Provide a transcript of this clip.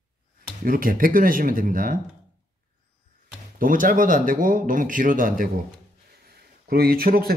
이렇게 벗겨내시면 됩니다. 너무 짧아도 안 되고 너무 길어도 안 되고. 그리고 이 초록색.